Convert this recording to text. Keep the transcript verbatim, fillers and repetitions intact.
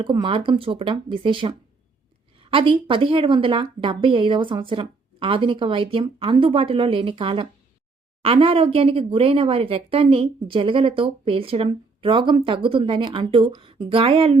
మార్గం చూపడం విశేషం. అది పదిహేడు వందల డెబ్బై ఐదవ సంవత్సరం. ఆధునిక వైద్యం అందుబాటులో లేని కాలం. అనారోగ్యానికి గురైన వారి రక్తాన్ని జలగలతో పీల్చడం, రోగం తగ్గుతుందని అంటూ గాయాలను.